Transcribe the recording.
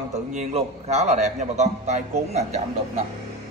Tự nhiên luôn, khá là đẹp nha bà con. Tay cuốn nè, chạm đục nè.